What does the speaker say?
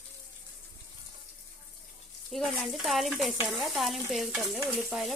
ఇదిగోండి తాలింపు వేసానుగా, తాలింపు వేగుతుంది. ఉల్లిపాయలు.